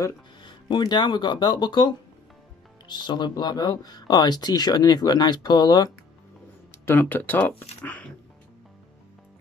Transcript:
Moving down, we've got a belt buckle. Solid black belt. Oh, his t-shirt underneath, we've got a nice polo. Done up to the top.